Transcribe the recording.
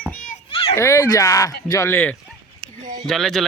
এই যা, জলে জলে চলে।